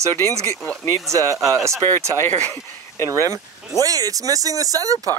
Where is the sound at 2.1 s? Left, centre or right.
Left.